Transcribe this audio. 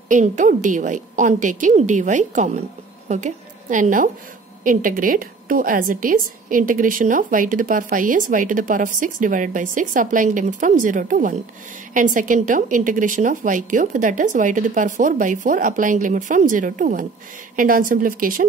Into dy on taking dy common. Okay, and now integrate 2 as it is. Integration of y to the power 5 is y to the power of 6 divided by 6, applying limit from 0 to 1. And second term, integration of y cube, that is y to the power 4 by 4, applying limit from 0 to 1. And on simplification,